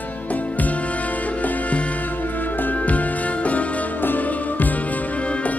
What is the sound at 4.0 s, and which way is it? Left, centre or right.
Music, left.